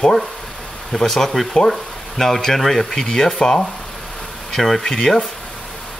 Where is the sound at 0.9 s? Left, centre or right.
Centre.